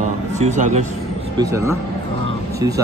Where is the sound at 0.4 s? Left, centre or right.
Right.